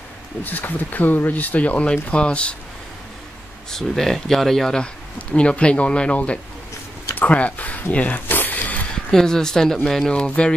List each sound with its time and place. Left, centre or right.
0.4 s speech: left
3.7 s speech: centre
5.3 s speech: left
7.2 s a sound: left
9.1 s speech: centre
10.1 s speech: left